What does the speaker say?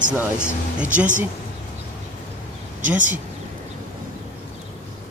It's nice. Hey, Jesse. Jesse.